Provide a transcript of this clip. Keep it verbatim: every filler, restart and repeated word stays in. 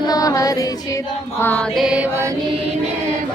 ಹರಿಸಿದ ಮಹಾದೇವ ನೀನೇ.